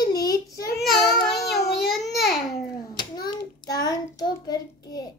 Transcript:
Felice. No, io voglio nero. Non tanto perché.